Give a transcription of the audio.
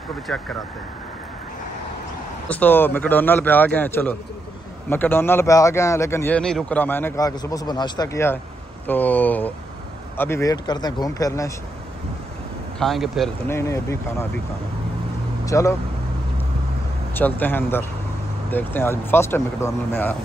आपको भी चेक कराते हैं। दोस्तों मैकडोनल्ड पे आ गए हैं, चलो मैकडोनल्ड पे आ गए हैं, लेकिन ये नहीं रुक रहा। मैंने कहा कि सुबह सुबह नाश्ता किया है तो अभी वेट करते हैं, घूम फिर लें, खाएंगे फिर। तो नहीं नहीं अभी खाना, अभी खाना। चलो चलते हैं अंदर, देखते हैं। आज फर्स्ट टाइम मैकडोनल्ड में आया हूँ।